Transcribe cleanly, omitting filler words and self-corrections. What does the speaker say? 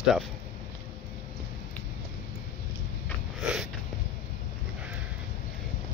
Stuff.